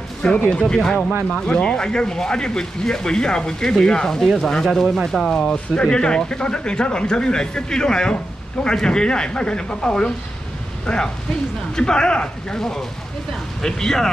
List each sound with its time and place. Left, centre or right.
0.2 s speech: left
1.5 s speech: left; by 5.4 s centre
5.5 s speech: left